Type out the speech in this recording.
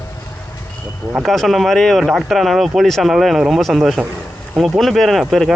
அக்கா சொன்ன மாதிரி ஒரு டாக்டர் ஆனாலும் போலீஸ் ஆனாலும் எனக்கு ரொம்ப சந்தோஷம். உங்கள் பொண்ணு பேர் என்ன? பேருக்கா?